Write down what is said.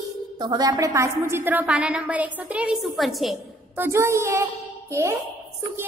તો હવે આપણે પાંચમું ચિત્ર પાના નંબર 123 ઉપર છે, તો જોઈએ કે શું કહે.